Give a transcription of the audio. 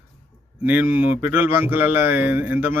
నేను పెట్రోల్ బంకులలో ఎంతమంది.